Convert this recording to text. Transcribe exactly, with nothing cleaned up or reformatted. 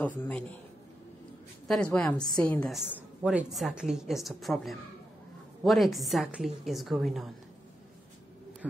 Of many. That is why I'm saying this. What exactly is the problem? What exactly is going on? Hmm.